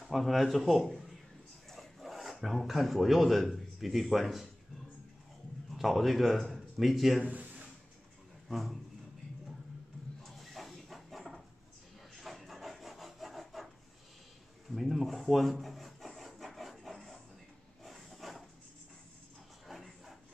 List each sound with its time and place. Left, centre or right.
0.0 s speech: centre
5.8 s speech: centre
7.2 s a sound: right
8.5 s speech: centre
10.2 s a sound: centre
12.2 s rub: centre
14.7 s rub: centre
17.8 s a sound: centre
19.7 s dog: centre